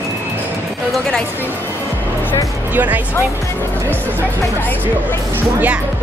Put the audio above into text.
Can we go get ice cream? Sure. Do you want ice cream? Yeah.